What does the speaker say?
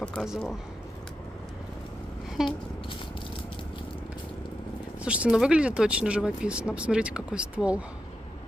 Показывала. Слушайте, ну выглядит очень живописно. Посмотрите, какой ствол.